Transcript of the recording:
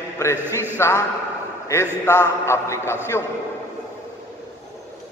Precisa esta aplicación.